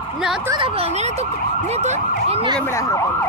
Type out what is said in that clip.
No todas, pero mira tú, mira tú. Mírenme la ropa.